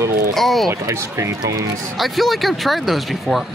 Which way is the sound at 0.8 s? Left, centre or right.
Right.